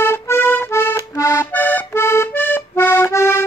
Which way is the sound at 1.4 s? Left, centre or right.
Left.